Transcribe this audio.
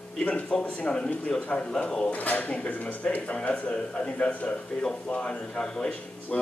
Even focusing on a nucleotide level, I think, is a mistake. I mean, I think that's a fatal flaw in your calculations.